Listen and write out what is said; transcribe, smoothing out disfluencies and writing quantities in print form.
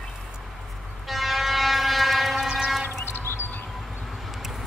(no speech)